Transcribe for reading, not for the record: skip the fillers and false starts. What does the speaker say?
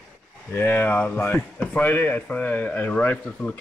Yeah, like at Friday I arrived at the.